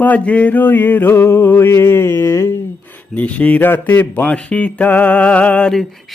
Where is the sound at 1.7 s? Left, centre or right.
Left.